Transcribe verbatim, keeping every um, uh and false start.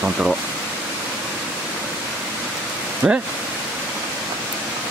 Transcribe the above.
トントロ。え？